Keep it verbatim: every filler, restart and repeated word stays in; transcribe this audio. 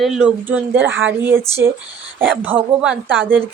লোকজনদের হারিয়েছে, ভগবান তাদের।